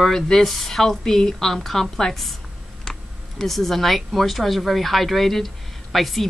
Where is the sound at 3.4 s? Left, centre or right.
Centre.